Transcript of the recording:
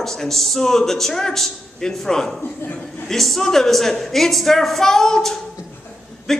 And sued the church in front. He sued them and said, "It's their fault.